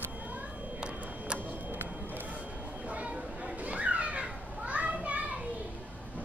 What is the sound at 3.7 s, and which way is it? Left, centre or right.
Children playing, right.